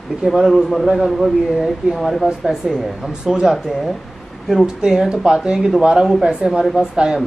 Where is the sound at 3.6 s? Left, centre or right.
Centre.